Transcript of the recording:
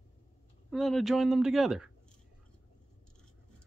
And then I join them together.